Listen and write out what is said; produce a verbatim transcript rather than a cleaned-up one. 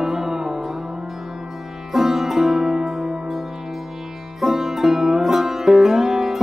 (no speech)